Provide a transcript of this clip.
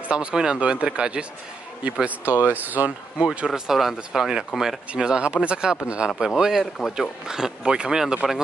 Estamos caminando entre calles y pues todo esto son muchos restaurantes para venir a comer. Si no están japonés acá, pues no se van a poder mover, como yo. Voy caminando para encontrar